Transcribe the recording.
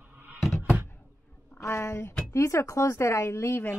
These are clothes that I leave in.